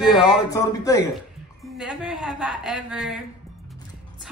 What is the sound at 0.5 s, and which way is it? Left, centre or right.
Speech, centre.